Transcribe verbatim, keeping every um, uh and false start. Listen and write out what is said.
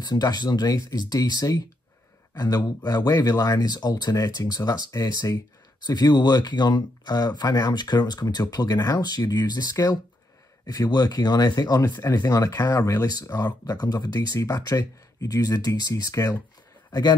Some dashes underneath is D C, and the uh, wavy line is alternating, so that's A C. So if you were working on uh, finding out how much current was coming to a plug in a house, you'd use this scale. If you're working on anything on anything on a car, really, or that comes off a D C battery, you'd use the D C scale. Again,